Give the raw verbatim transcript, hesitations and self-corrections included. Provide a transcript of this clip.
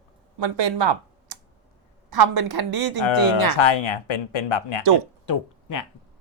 มันเป็นแบบทำเป็น candy จริง ๆ อ่ะ เออใช่ไงเป็นเป็นแบบเนี่ย จุก จุกเนี่ย